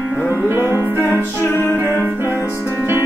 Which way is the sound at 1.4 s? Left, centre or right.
Left.